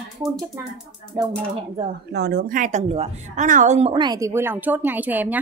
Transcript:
Full chức năng, đồng hồ hẹn giờ, lò nướng 2 tầng lửa. Bác nào ưng mẫu này thì vui lòng chốt ngay cho em nhá.